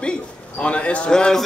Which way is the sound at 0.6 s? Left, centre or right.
Left.